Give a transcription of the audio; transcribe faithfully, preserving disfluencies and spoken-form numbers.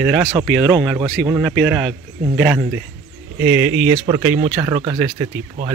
Piedraza o piedrón, algo así, bueno, una piedra grande. Eh, y es porque hay muchas rocas de este tipo.